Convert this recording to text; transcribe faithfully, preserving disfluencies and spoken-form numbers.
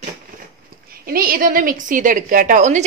ഇനി ഇതൊന്ന് മിക്സ് ചെയ്തെടുക്കുക കേട്ടോ. ഒന്ന്.